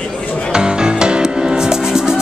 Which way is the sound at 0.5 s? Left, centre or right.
Centre.